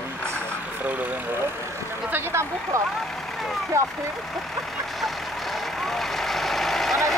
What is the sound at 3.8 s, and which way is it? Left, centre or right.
Vehicle, right.